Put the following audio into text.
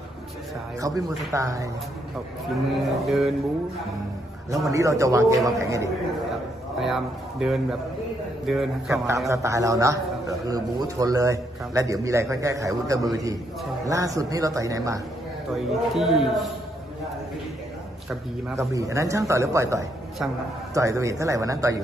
ซ้าย เขาเป็นมวยสไตล์ ครับฝีมือเดินบู๊ แล้ววันนี้เราจะวางเกมวางแผนไงดี ครับพยายามเดินแบบเดินเข้ามา ตามสไตล์เราเนาะก็คือบู๊ชนเลย และเดี๋ยวมีอะไรค่อยแก้ไขวุ้นกันบนเวทีล่าสุดนี้เราต่อยไหนมา ต่อยที่กระบี่มา กระบี่อันนั้นช่างต่อยหรือปล่อยต่อย ช่างครับ ต่อยตัวเองเท่าไหร่วันนั้นต่อยอยู่